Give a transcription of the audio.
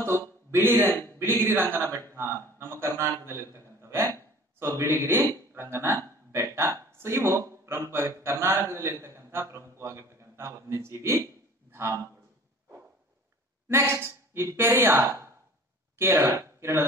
ಮತ್ತು ಬಿಳಿಗಿರಿ ರಂಗನ ಬೆಟ್ಟ ನಮ್ಮ ಕರ್ನಾಟಕದಲ್ಲಿ ಇರ್ತಕ್ಕಂಥವೇ. ಸೊ ಬಿಳಿಗಿರಿ ರಂಗನ ಬೆಟ್ಟ. ಸೊ ಇವು ಪ್ರಮುಖ ಕರ್ನಾಟಕದಲ್ಲಿ ಇರ್ತಕ್ಕಂಥ ಪ್ರಮುಖವಾಗಿರ್ತಕ್ಕಂಥ ವನ್ಯಜೀವಿ ಧಾಮಗಳು. ನೆಕ್ಸ್ಟ್ ಈ ಪೆರಿಯಾರ್, ಕೇರಳ.